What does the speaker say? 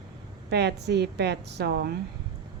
8482